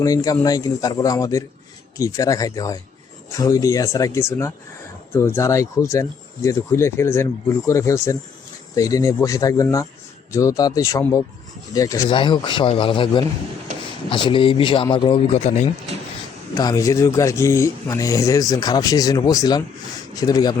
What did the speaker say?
কোনো ইনকাম নাই, কিন্তু তারপরে আমাদের কি প্যারা খাইতে হয়। তো ওইটাই, এছাড়া কিছু না। তো যারাই খুলছেন, যেহেতু খুলে ফেলছেন, ভুল করে ফেলছেন, তো এটা নিয়ে বসে থাকবেন না, যত তাড়াতাড়ি সম্ভব এটা একটা। যাই হোক, সবাই ভালো থাকবেন। আসলে এই বিষয়ে আমার কোনো অভিজ্ঞতা নেই, তা আমি যেটুকু আর কি মানে যে খারাপ সিচুয়েশনে পড়ছিলাম সেটুকু আপনার।